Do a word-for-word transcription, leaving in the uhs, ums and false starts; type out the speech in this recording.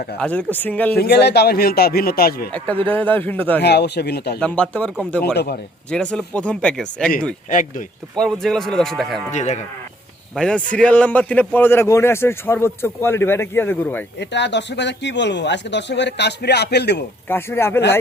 আর যদি কেউ সিঙ্গেল সিঙ্গেলের দামের ভিন্নতা ভিন্নতা আসবে। একটা দুইটা দাম ভিন্নতা আসবে। হ্যাঁ, অবশ্যই ভিন্নতা আসবে। দাম বাড়তে পারে, কমতে পারে। কমতে পারে। যেটা ছিল প্রথম প্যাকেজ এক দুই। জি, এক দুই। তো পরবর্তী যেগুলো ছিল দর্শক দেখায় আমরা। জি, দেখাও। ভাইজান, সিরিয়াল নাম্বার তিনে পরে যারা গরু নিয়ে আসছেন সর্বোচ্চ কোয়ালিটি ভাই, এটা কি আছে গরু ভাই? এটা দর্শক ভাই কি বলবো, আজকে দর্শক ভাই কাশ্মীরি আপেল দেবো। কাশ্মীরি আপেল ভাই।